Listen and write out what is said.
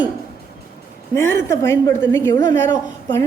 நேரத்தை பயன்படுத்த. இன்னைக்கு எவ்வளோ நேரம்?